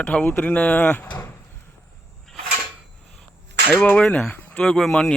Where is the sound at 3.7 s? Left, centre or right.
Left.